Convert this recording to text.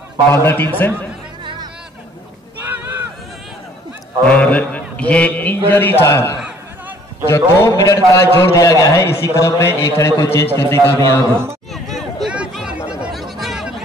Malda team से। और ये इंजरी टाइम जो 2 मिनट का जोड़ दिया गया है, इसी क्रम में एक खड़े को चेंज करने का भी अब।